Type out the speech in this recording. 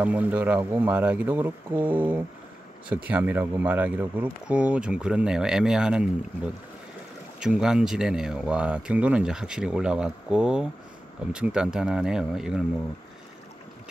다이아몬드라고 말하기도 그렇고 석회암이라고 말하기도 그렇고 좀 그렇네요. 애매한 뭐 중간지대네요. 와, 경도는 이제 확실히 올라왔고 엄청 단단하네요. 이거는 뭐.